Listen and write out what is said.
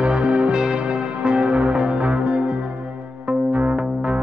(no speech)